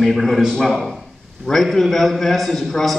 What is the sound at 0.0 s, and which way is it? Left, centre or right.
A man's voice, centre.